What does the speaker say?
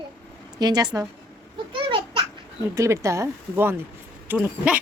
ఏం చేస్తున్నావు? ముగ్గులు పెడతా. బాగుంది చూడు.